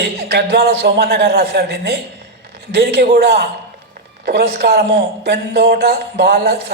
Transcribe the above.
గద్వాల సోమన్న గారు రాశారు దీన్ని. దీనికి కూడా పురస్కారము పెందోట బాల.